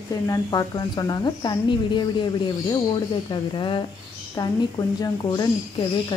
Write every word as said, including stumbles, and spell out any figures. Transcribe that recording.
என்னன்னு பார்க்கலான்னு சொன்னாங்க. தண்ணி விடிய விடிய விடிய விடிய ஓடுதே தவிர தண்ணி கொஞ்சம் கூட நிற்கவே.